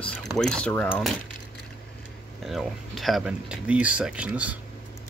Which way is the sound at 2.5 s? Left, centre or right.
Centre.